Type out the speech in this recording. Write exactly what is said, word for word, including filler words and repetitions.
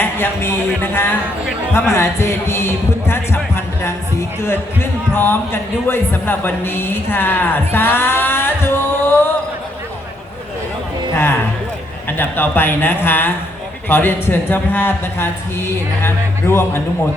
ยังมีนะคะ พระมหาเจดีย์พุทธฉัพพรรณรังสีเกิดขึ้นพร้อมกันด้วยสำหรับวันนี้ค่ะ สาธุ ค่ะ อันดับต่อไปนะคะ ขอเรียนเชิญเจ้าภาพนะคะที่นะคะร่วมอนุโม